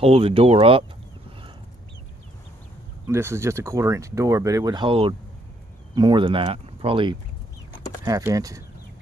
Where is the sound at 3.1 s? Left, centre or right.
Centre.